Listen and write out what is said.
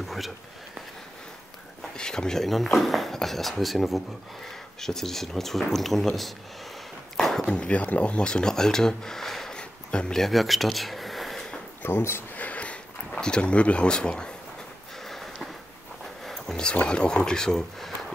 Gebäude. Ich kann mich erinnern, also erstmal ist hier eine Wuppe. Ich schätze, dass hier ein Holzfußboden drunter ist. Und wir hatten auch mal so eine alte Lehrwerkstatt bei uns, die dann Möbelhaus war. Und das war halt auch wirklich so.